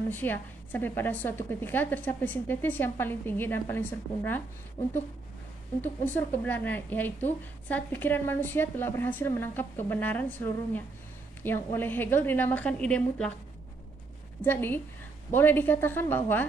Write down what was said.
Manusia, sampai pada suatu ketika tercapai sintetis yang paling tinggi dan paling sempurna untuk unsur kebenaran, yaitu saat pikiran manusia telah berhasil menangkap kebenaran seluruhnya, yang oleh Hegel dinamakan ide mutlak. Jadi, boleh dikatakan bahwa